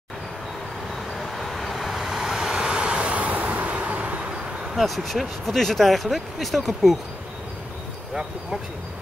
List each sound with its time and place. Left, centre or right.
1.2 s vehicle: centre; by 4.3 s right
4.7 s speech: centre